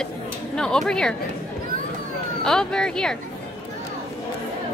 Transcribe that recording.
No, over here. Over here.